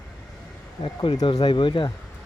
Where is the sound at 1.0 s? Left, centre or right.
Left.